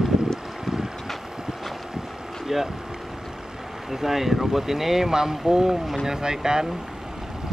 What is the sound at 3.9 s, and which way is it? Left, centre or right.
Speech, centre.